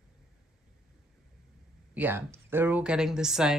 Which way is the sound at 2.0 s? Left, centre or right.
Centre.